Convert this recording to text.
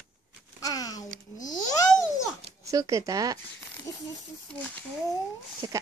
Suka tak? Cakap.